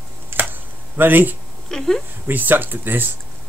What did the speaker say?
Ready? Mm-hmm. We sucked at this.